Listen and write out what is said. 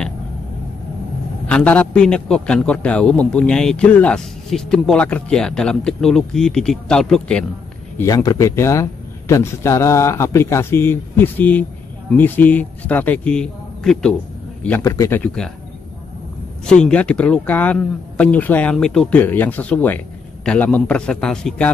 Antara Pi Network dan CoreDAO mempunyai jelas sistem pola kerja dalam teknologi digital blockchain yang berbeda dan secara aplikasi visi, misi, strategi kripto yang berbeda juga. Sehingga diperlukan penyesuaian metode yang sesuai dalam mempresentasikan.